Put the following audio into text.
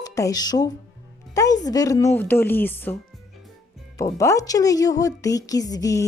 Та йшов, та й звернув до лісу. Побачили його дикі звірі.